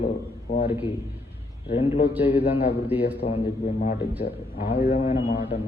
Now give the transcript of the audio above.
వారికి రెంట్లు వచ్చే విధంగా అభివృద్ధి చేస్తామని చెప్పి మాట ఇచ్చారు. ఆ విధమైన మాటను.